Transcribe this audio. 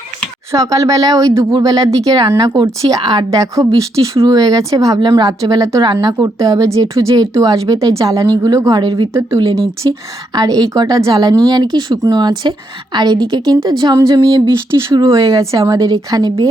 সকালবেলা ওই দুপুরবেলার দিকে রান্না করছি, আর দেখো বৃষ্টি শুরু হয়ে গেছে। ভাবলাম রাত্রেবেলা তো রান্না করতে হবে, জেঠু যেহেতু আসবে তাই জ্বালানিগুলো ঘরের ভিতর তুলে নিচ্ছি। আর এই কটা জ্বালানি আর কি শুকনো আছে। আর এদিকে কিন্তু ঝমঝমিয়ে বৃষ্টি শুরু হয়ে গেছে আমাদের এখানে।